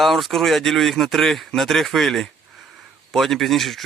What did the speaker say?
Я вам розкажу, я ділю їх на три хвилі. Потім пізніше.